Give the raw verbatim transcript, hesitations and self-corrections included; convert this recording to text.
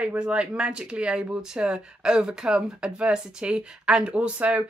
Was like magically able to overcome adversity and also